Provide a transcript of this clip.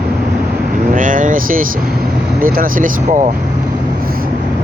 Dito na si Lispo.